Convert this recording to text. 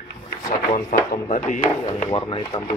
Satuan Fathom tadi yang warna hitam.